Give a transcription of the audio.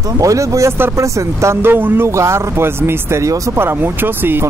Hoy les voy a estar presentando un lugar pues misterioso para muchos y con